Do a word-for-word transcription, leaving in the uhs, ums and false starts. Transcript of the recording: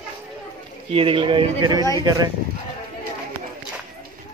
ये देख लो गाइस, गर्मी भी कर रहे हैं।